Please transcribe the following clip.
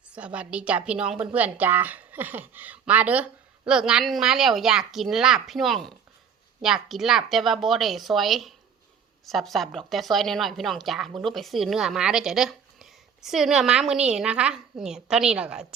สวัสดีจ้าพี่น้องเพื่อนๆจ้า มาเด้อเลิกงานมาแล้วอยากกินลาบพี่น้อง อยากกินลาบแต่ว่าบ่ได้ซอย สับๆดอกแต่ซอยน้อยๆพี่น้องจ้ามึงดูไปซื้อเนื้อมาเด้อจ้ะเด้อ ซื้อเนื้อมามื้อนี้นะคะเนี่ยเท่านี้แล้วก็